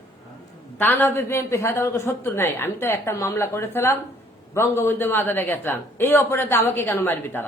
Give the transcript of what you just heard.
তা না হবে বিএনপি সাথে আমার শত্রু নাই। আমি তো একটা মামলা করেছিলাম, বঙ্গবন্ধু মাজারে গেছিলাম, এই অপরাধে আমাকে কেন মারবি তারা?